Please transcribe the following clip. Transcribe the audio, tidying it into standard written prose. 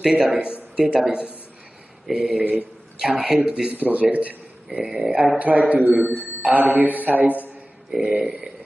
Databases can help this project. I try to RF size.